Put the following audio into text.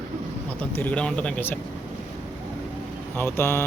మొత్తం తిరగడం ఉంటుంది. ఇంకా అవతా.